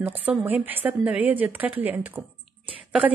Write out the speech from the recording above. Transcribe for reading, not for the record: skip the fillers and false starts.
تنقصوا، المهم بحسب النوعية ديال الدقيق اللي عندكم. فغادي.